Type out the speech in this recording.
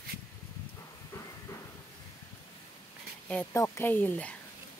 E tawk kei le.